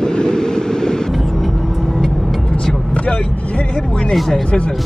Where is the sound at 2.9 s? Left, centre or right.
Left.